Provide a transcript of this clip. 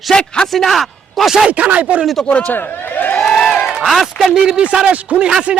শেখ হাসিনা কসাইখানায় পরিণত করেছে। আজকে নির্বিচারে খুনি হাসিনা।